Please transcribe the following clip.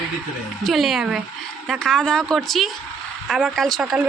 চলে যাবে। তা খাওয়া দাওয়া করছি, আবার কাল সকাল।